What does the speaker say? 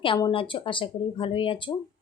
কেমন আছো? আশা করি ভালোই আছো।